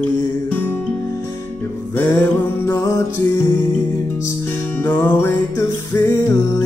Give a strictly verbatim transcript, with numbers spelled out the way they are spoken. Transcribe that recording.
You. If there were no tears, no way to feel.